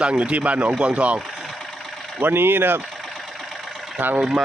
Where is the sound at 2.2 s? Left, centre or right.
Right.